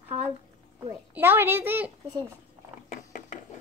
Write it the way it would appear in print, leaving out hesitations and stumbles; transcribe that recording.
Hardwick. No, it isn't. This is.